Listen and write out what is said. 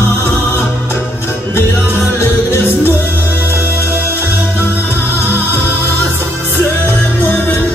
De alegres notas se mueven.